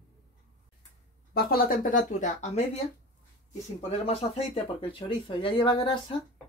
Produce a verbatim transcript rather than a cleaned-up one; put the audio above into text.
Bajo la temperatura a media y sin poner más aceite porque el chorizo ya lleva grasa.